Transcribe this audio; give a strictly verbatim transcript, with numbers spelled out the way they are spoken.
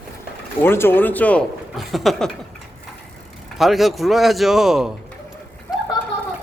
오른쪽, 오른쪽. 발을 계속 굴러야죠.